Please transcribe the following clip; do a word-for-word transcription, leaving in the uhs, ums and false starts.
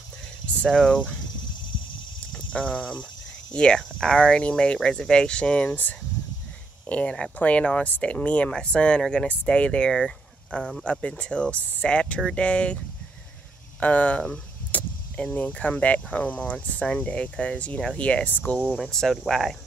So, um, yeah, I already made reservations, and I plan on staying. Me and my son are gonna stay there, um, up until Saturday, um, and then come back home on Sunday 'cause, you know, he has school and so do I.